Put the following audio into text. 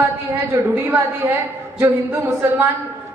है, जो रूढ़िवादी है, जो हिंदू मुसलमान।